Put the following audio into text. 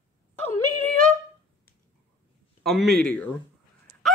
A meteor? A meteor.